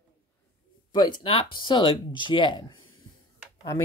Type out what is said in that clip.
But it's an absolute gem. I mean,